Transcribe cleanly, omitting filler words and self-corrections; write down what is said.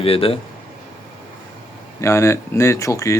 Seviyede. Yani ne çok iyi.